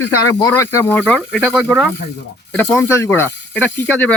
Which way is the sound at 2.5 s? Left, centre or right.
Centre.